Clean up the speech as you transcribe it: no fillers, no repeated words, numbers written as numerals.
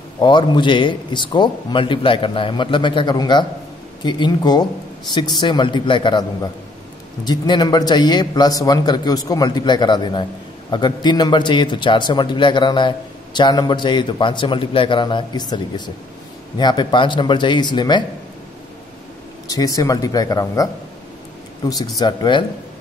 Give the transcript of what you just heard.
और मुझे इसको मल्टीप्लाई करना है। मतलब मैं क्या करूँगा कि इनको 6 से मल्टीप्लाई करा दूंगा। जितने नंबर चाहिए +1 करके उसको मल्टीप्लाई करा देना है। अगर 3 नंबर चाहिए तो 4 से मल्टीप्लाई कराना है, 4 नंबर चाहिए तो 5 से मल्टीप्लाई कराना है, इस तरीके से। यहाँ पे 5 नंबर चाहिए इसलिए मैं 6 से मल्टीप्लाई कराऊंगा। 2 6 12।